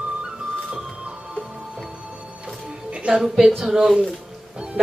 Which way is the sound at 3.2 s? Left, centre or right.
Centre.